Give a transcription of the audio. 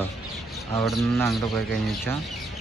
അവിടെ നിന്ന് അങ്ങോട്ട് പോയി കഴിഞ്ഞ് വെച്ചാൽ.